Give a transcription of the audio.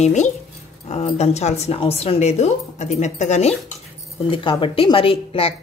ఏమి దంచాల్సిన అవసరం లేదు, అది మెత్తగానే ఉంది కాబట్టి. మరి లేకపోతే.